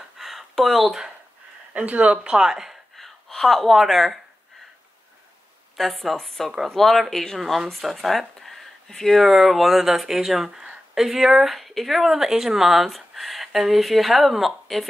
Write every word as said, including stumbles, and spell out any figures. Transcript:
Boiled into the pot. Hot water. That smells so gross. A lot of Asian moms does that. If you're one of those Asian, if you're if you're one of the Asian moms, and if you have a mo-, if